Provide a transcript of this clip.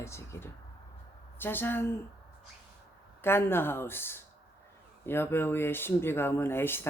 지기를. 짜잔! 간너하우스. 여배우의 신비감은 애시당.